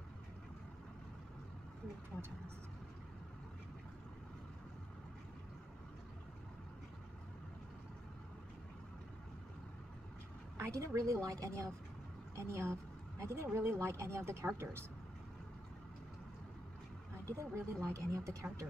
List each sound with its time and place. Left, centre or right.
10.6 s speech: right
12.4 s speech: right
17.4 s speech: right